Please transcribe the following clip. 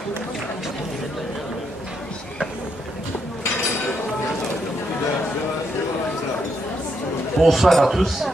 Bonsoir à tous.